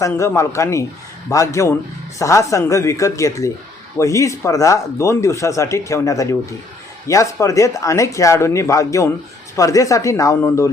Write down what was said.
संघ मालकांनी भाग घेऊन सहा संघ विकत घेतले व ही स्पर्धा 2 दिवसासाठी ठेवण्यात आली होती. या स्पर्धेत अनेक खेळाडूंनी भाग घेऊन स्पर्धेसाठी नाव नोंदवले.